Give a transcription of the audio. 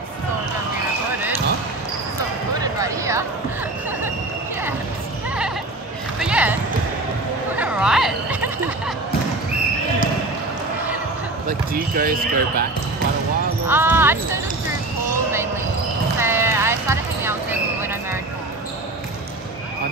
It's all gonna be recorded. Huh? It's all recorded right here. Yeah. But yeah, we're alright. Like, do you guys go back quite a while or something? I just know them through Paul mainly. So I started hanging out with them when I married Paul.